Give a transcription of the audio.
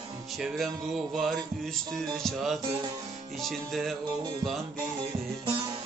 Çevrem duvar üstü çatı, içinde olan bilir.